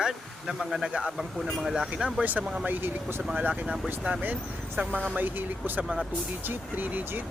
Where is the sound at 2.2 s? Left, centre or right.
Right.